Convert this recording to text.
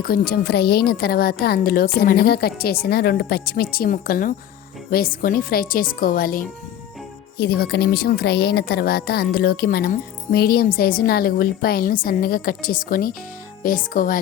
కొంచెం ఫ్రై అయిన తర్వాత అందులోకి సన్నగా కట్ చేసిన 2 పచ్చిమిర్చి ముక్కలను వేసుకొని ఫ్రై చేసుకోవాలి. ఇది ఒక నిమిషం ఫ్రై అయిన తర్వాత అందులోకి మనం మీడియం సైజు 4 ఉల్లిపాయలను సన్నగా కట్ చేసుకొని వేసుకోవాలి.